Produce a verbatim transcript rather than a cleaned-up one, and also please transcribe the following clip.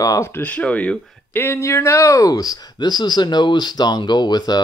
Off to show you in your nose. This is a nose dongle with a